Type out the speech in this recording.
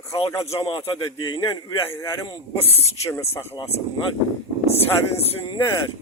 Xalqa, camaata da deyinən ürəklərin buz kimi saxlasınlar, sevinsinlər.